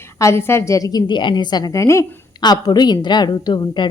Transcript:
అది సార్ జరిగింది అనేసి అనగానే అప్పుడు ఇంద్ర అడుగుతూ ఉంటాడు.